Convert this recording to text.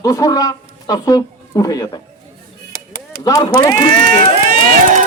দোসররা তার চোখ উঠে যেত, যার ফলশ্রুতিতে।